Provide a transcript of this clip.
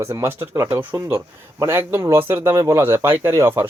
Mustard কালারটা খুব সুন্দর, মানে একদম লসের দামে বলা যায়, পাইকারি অফার।